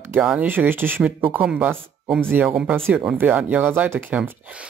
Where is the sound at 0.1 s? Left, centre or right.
Centre.